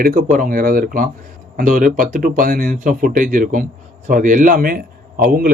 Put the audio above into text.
எடுக்க போகிறவங்க யாராவது இருக்கலாம். அந்த ஒரு 10 to 15 நிமிஷம் ஃபுட்டேஜ் இருக்கும். ஸோ அது எல்லாமே அவங்களுக்கு.